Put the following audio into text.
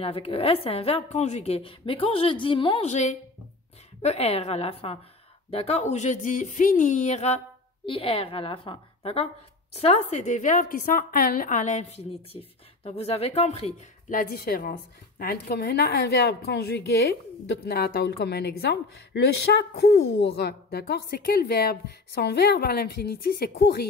Avec ES, c'est un verbe conjugué. Mais quand je dis manger, ER à la fin, d'accord? Ou je dis finir, IR à la fin, d'accord? Ça, c'est des verbes qui sont à l'infinitif. Donc, vous avez compris la différence. عندكم هنا un verbe conjugué. Donc, نعطيو لكم un exemple. Le chat court, d'accord? C'est quel verbe? Son verbe à l'infinitif, c'est courir.